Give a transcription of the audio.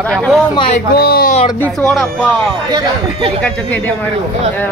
Oh my God, this vada pav. निकल चुके थे हमारे।